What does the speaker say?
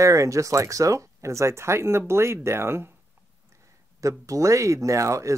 There, and just like so. And as I tighten the blade down, the blade now is